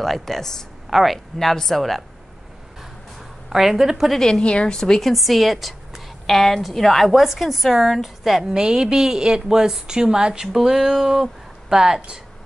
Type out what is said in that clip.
Like this. All right, now to sew it up. All right, I'm going to put it in here so we can see it. And, you know, I was concerned that maybe it was too much blue, but